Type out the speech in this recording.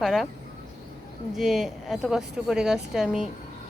খারাপ যে এত কষ্ট করে গাছটা আমি।